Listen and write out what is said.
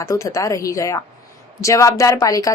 થતા રહી ગયા. જવાબદાર પાલિકા.